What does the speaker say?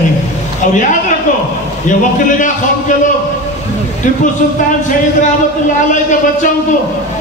और याद रखो, ये वक्कलिगा कौम के लोग टीपू सुल्तान शहीद रहमतुल्लाह अलैह के बच्चों को।